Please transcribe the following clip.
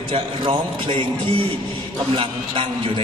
จะร้องเพลงที่กำลังดังอยู่ใน